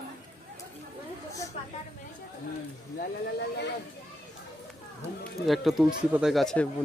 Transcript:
একটা তুলসী পাতা গাছে।